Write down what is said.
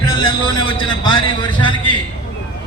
April నెలలోనే వచ్చిన భారీ వర్షానికి.